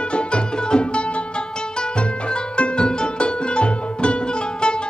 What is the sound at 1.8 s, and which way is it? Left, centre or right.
Music, left.